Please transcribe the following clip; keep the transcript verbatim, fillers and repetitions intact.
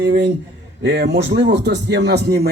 Гривень. Е, Можливо, хтось є в нас.